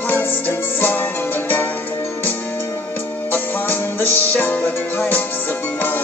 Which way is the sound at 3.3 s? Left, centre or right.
Left.